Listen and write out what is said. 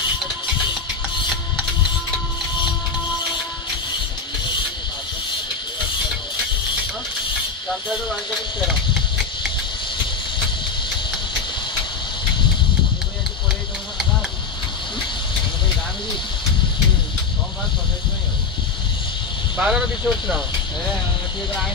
ବାହାଘର କିଛି ଅଛି ନା?